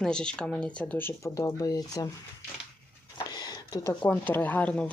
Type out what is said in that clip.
Книжечка мені ця дуже подобається. Тут контури гарно.